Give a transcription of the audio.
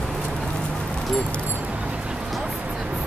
Gut.